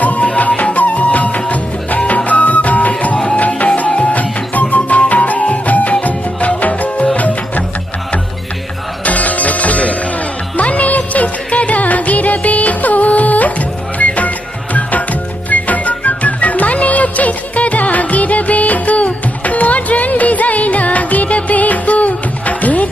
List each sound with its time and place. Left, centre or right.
0.0 s music: left
9.0 s music: left